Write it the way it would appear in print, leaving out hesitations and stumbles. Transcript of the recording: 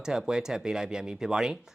ထပ်ပွဲထပ်ပေးလိုက်ပြန်ပြီဖြစ်ပါတယ်။